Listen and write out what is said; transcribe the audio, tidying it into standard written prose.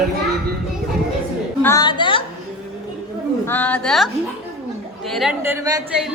ആദ ആദ, രണ്ടൊരു മാച്ചായി.